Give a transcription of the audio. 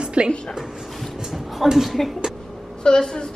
Just playing. So this is